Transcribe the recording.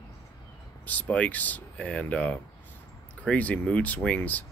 Spikes and crazy mood swings.